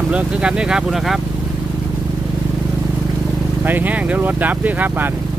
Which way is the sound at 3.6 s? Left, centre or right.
Right.